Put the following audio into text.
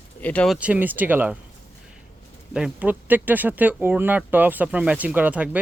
এটা হচ্ছে মিষ্টি কালার। দেখেন প্রত্যেকটার সাথে ওড়না টপস আপনার ম্যাচিং করা থাকবে।